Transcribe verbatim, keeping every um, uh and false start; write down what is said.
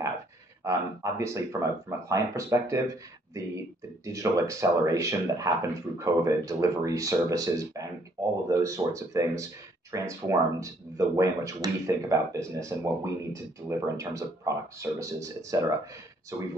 Have. Um, obviously, from a from a client perspective, the, the digital acceleration that happened through COVID, delivery services, bank, all of those sorts of things transformed the way in which we think about business and what we need to deliver in terms of products, services, et cetera. So we've